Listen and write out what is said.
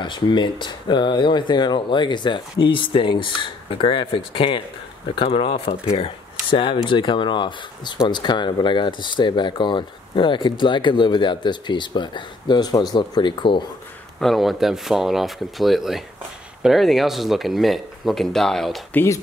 Mint. The only thing I don't like is that these things, the graphics camp, they're coming off up here. Savagely coming off. This one's kind of, but I got to stay back on. I could live without this piece, but those ones look pretty cool. I don't want them falling off completely. But everything else is looking mint, looking dialed. These